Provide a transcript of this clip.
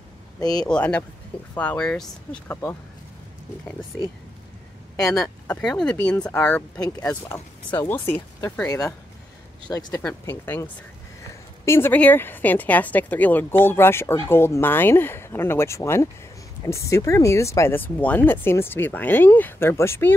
They will end up with pink flowers. There's a couple. You can kind of see. And apparently the beans are pink as well. So we'll see. They're for Ava. She likes different pink things. Beans over here, fantastic. They're either Gold Rush or Gold Mine. I don't know which one. I'm super amused by this one that seems to be vining. They're bush beans.